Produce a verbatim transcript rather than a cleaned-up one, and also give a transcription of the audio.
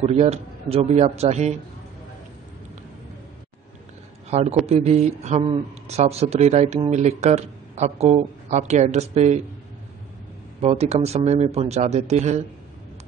Courier, जो भी आप चाहें। हार्ड कॉपी भी हम साफ़ सुथरी राइटिंग में लिखकर आपको आपके एड्रेस पे बहुत ही कम समय में पहुंचा देते हैं।